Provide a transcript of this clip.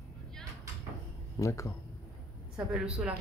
D'accord. Ça s'appelle le solarium.